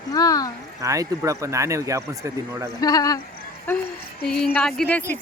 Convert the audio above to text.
ಆಯ್ತು ಬಿಡಪ್ಪ, ನಾನೇ ಜ್ಞಾಪನ್ಸ್ಕೊತೀನಿ ನೋಡೋದ. ಈಗ ಹಿಂಗಾಗಿದೆ.